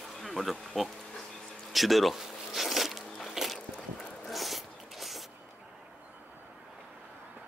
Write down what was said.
맞아. 지대로.